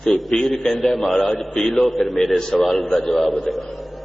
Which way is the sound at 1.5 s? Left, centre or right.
Centre.